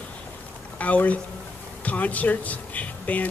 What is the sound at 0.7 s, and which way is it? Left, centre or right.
Speech, left.